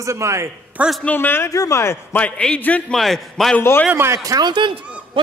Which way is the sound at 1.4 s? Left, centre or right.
Left.